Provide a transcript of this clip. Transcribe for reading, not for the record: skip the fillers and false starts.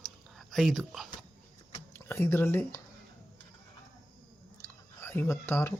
5, 5ರಲ್ಲಿ 56.